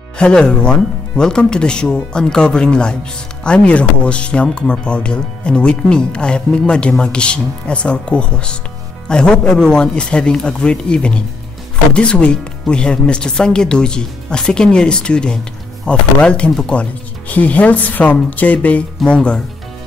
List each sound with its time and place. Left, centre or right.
0.2 s speech: centre